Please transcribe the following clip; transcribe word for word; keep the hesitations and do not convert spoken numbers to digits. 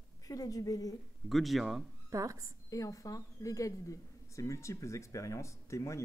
Puis les Du Bellay, Gojira, Parks et enfin les Galidés. Ces multiples expériences témoignent.